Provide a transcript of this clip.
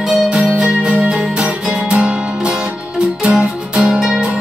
(no speech)